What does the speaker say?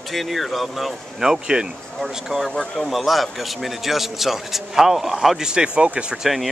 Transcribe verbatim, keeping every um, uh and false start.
Ten years off and on. No kidding. Hardest car I worked on my life. Got so many adjustments on it. How, how'd you stay focused for ten years?